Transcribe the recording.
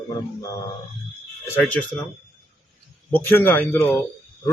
మనం డిసైడ్ చేస్తున్నాం. ముఖ్యంగా ఇందులో.